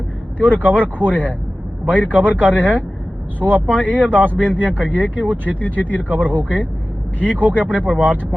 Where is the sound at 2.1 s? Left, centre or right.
Right.